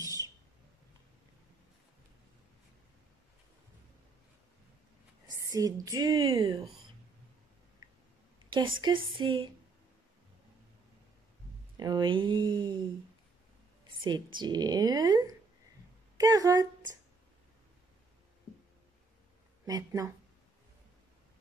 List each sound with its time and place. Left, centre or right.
0.0 s a sound: centre
5.5 s a woman's voice: centre
7.8 s a sound: centre
9.1 s speech: centre
11.7 s speech: centre
14.0 s a woman's voice: centre
19.6 s speech: centre